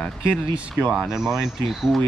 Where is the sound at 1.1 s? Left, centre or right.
Centre.